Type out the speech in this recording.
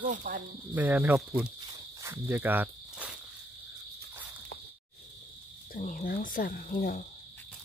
แม่นครับคุณ บรรยากาศ ตัวนี้นางซ้ำพี่น้อง